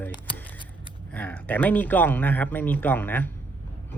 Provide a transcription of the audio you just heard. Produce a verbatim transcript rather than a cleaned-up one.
ย อ่าแต่ไม่มีกล่องนะครับ ไม่มีกล่องนะ